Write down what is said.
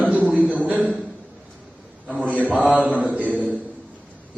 நடந்து முடிந்தவுடன் நம்முடைய பாராளுமன்ற தேர்தல்.